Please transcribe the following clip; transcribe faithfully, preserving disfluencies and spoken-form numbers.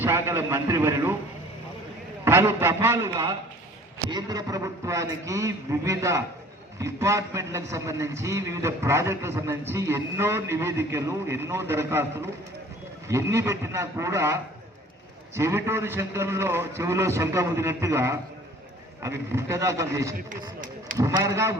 శాఖల మంత్రివర్యులు పలు దఫాలుగా కేంద్ర ప్రభుత్వానికి వివిధ డిపార్ట్మెంట్లకు సంబంధించి, వివిధ ప్రాజెక్టులకు సంబంధించి ఎన్నో నివేదికలు, ఎన్నో దరఖాస్తులు ఎన్ని పెట్టినా కూడా చెవిటోని శంఖంలో చెవిలో శంఖం ఊదినట్టుగా అవి బుట్టదాఖలు చేసి సుమారుగా.